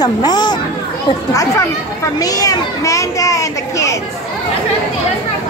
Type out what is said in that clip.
Matt. That's from me and Amanda and the kids.